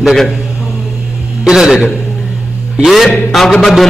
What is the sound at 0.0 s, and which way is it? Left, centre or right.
Speech, centre.